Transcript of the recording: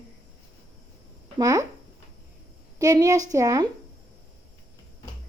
মা, কে নিয়ে আসছে আম?